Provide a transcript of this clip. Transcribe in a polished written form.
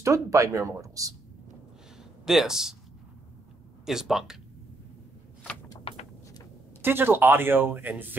By mere mortals. This is bunk. Digital audio and